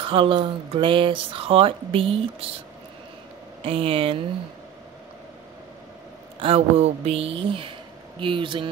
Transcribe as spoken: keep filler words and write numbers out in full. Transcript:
Color glass heart beads, and I will be using.